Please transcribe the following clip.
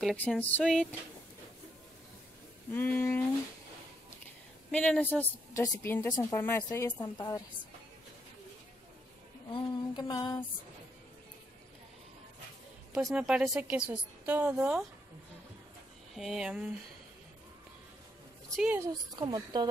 Colección Sweet. Miren esos recipientes en forma de estrella, están padres. ¿Qué más? Pues me parece que eso es todo. Sí, eso es como todo.